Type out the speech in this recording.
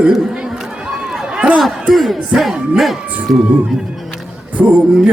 하나 둘 셋 넷.